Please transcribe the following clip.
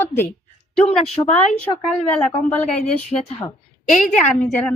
মধ্যে তোমরা সবাই সকালবেলা কম্বল গায়ে দিয়ে শুয়ে থাকো, এই যে আমি যারা।